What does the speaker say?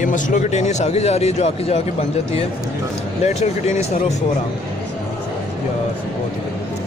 ये मस्कुलोक्यूटेनियस आगे जा रही है जो आगे जाके बन जाती है lateral cutaneous nerve of forearm। यार बहुत ही।